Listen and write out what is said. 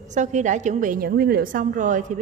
Sau khi đã chuẩn bị những nguyên liệu xong rồi thì.